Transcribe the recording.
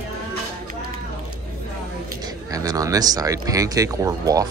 And then on this side, pancake or waffle.